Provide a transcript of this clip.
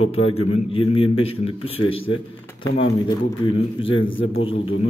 Toprağa gömün. 20-25 günlük bir süreçte tamamıyla bu büyünün üzerinizde bozulduğunu.